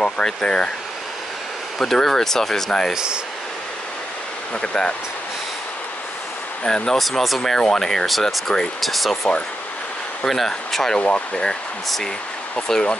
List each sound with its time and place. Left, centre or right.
0.0 s speech: left
1.8 s speech: centre
4.6 s speech: centre
6.6 s speech: centre
7.0 s speech: centre
7.5 s speech: centre
11.0 s speech: left
12.5 s speech: centre